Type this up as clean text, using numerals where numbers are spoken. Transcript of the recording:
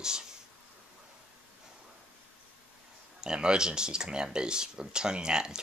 An emergency command base. We're turning that into